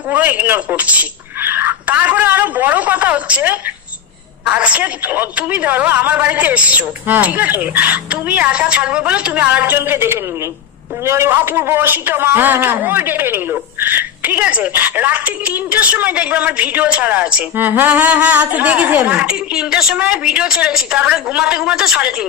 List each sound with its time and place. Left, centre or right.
0.1 s a man's voice: right